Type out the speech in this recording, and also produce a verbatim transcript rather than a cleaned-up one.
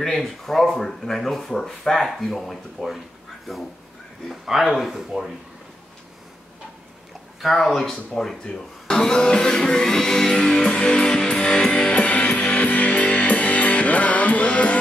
Your name's Crawford, and I know for a fact you don't like to party. I don't. I like to party. Kyle likes to party too. I'm a